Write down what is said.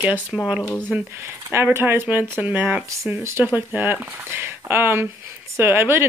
Guest models and advertisements and maps and stuff like that. So I really didn't.